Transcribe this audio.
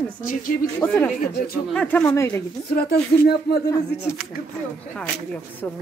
Çekebilirsiniz. O tarafta. Çok Ha, tamam, öyle gidin. Surata zoom yapmadığınız için sıkıntı yok. Hayır, yok, sorun.